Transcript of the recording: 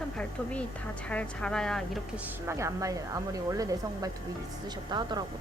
발톱이 다 잘 자라야 이렇게 심하게 안 말려요. 아무리 원래 내성 발톱이 있으셨다 하더라도.